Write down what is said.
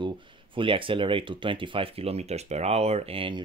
Fully accelerate to 25 kilometers per hour and you